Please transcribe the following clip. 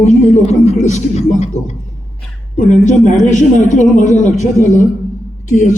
म्हणून मी लोकांकडे स्क्रिप्ट मागतो, पण यांचं नॅरेशन ऐकल्यावर माझ्या लक्षात आलं की.